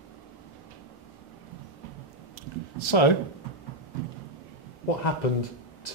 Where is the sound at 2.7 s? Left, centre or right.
Left.